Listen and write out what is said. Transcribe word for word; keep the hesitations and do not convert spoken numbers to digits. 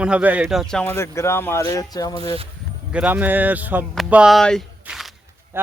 হবে। এটা হচ্ছে আমাদের গ্রাম, আর এই হচ্ছে আমাদের গ্রামের সবাই।